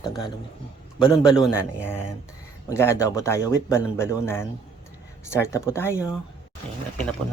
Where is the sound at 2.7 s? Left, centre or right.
Centre.